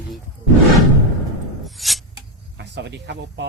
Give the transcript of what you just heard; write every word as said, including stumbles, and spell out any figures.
อ่ะสวัสดีครับโอปอ